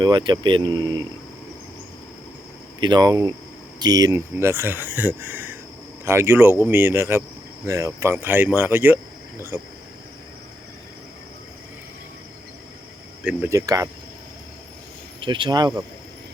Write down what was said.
ไม่ว่าจะเป็น พี่น้องจีนนะครับ ทางยุโรปก็มีนะครับ ฝั่งไทยมาก็เยอะนะครับ เป็นบรรยากาศ เช้าๆครับ